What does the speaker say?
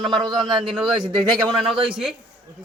আমার রোজা দিন রোজা হয়েছি, দেখে কেমন হয় না রোজা হয়েছি।